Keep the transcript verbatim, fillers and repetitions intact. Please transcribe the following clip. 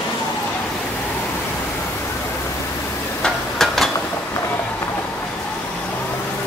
(no speech)